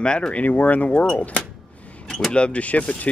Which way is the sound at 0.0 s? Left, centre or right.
Centre.